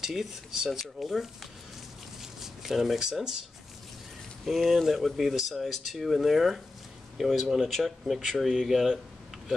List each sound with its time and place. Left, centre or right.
0.0 s speech: centre
2.4 s a sound: centre
4.5 s speech: centre